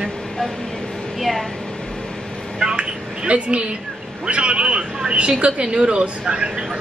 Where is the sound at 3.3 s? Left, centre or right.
Right.